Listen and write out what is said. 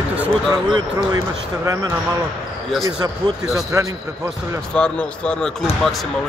Sutra ujutru imaćete vremena malo i za put i za trening, pretpostavljam. Stvarno je klub maksimalno.